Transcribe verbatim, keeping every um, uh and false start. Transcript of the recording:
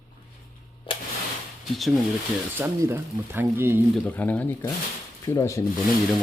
지층은 이렇게 쌉니다. 뭐 단기 임대도 가능하니까 필요하시는 분은 이런.